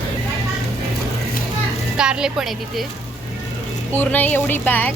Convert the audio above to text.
कारले पण आहे तिथे. पूर्ण एवढी बॅग.